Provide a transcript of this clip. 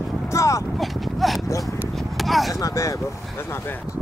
Drive. That's not bad, bro. That's not bad.